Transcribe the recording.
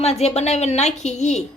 જે બનાવીને નાખી ઈ.